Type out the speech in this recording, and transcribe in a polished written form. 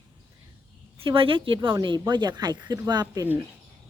ที่ว่ายายจิตเว้านี่บ่อยากให้คิดว่าเป็น